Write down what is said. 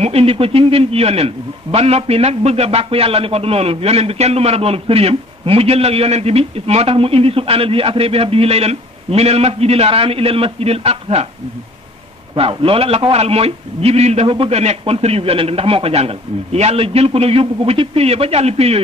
Mu indi ko ci ngën ci yonent ba noppi nag bëgg a bàkku Yàlla ni ko du noonu, yonent bi kenn du mën a doonu sëriñam. Mu jël nag yonent bi, moo tax mu indi subhaanallazi asra bi abdihi laylan minal masjidil harami ilal masjidil aqsa. Waaw, loola la ko waral mooy Jibril dafa bëgg a nekk kon sëriñu yonent bi ndax moo ko jàngal. Yàlla jël ko nag yóbbu ko ba ca péye ba jàll péye.